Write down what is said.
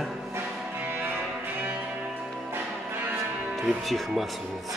Триптих Масленица.